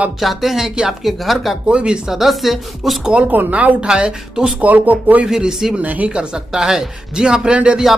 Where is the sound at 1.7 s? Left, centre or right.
Right.